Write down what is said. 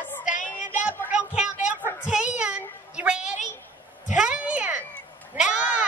Stand up. We're going to count down from 10. You ready? 10, 9.